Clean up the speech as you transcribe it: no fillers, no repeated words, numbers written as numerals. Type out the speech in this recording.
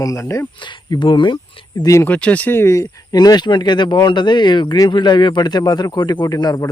ఉందండి ఈ భూమి. దీనికి వచ్చేసి ఇన్వెస్ట్మెంట్కి అయితే బాగుంటుంది. గ్రీన్ఫీల్డ్ హైవే పడితే మాత్రం కోటి కోటిన్నర పడుతుంది.